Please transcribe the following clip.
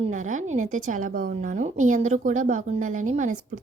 ఉన్నారా? నేనైతే చాలా బాగున్నాను. మీ అందరూ కూడా బాగుండాలని మనస్ఫూర్తి.